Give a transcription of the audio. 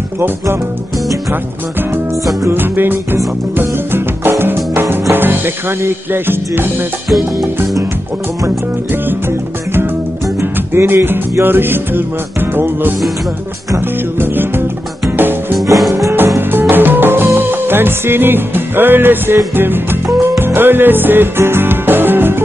Toplama, çıkartma, sakın beni hesaplaştırma. Mekanikleştirme beni, otomatikleştirme. Beni yarıştırma, onunla bununla karşılaştırma. Ben seni öyle sevdim, öyle sevdim.